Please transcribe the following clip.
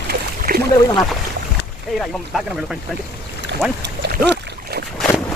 மூணு பேர் போய் நம்ம. ஏய், இவன் பேக் நம்ம. 1 2.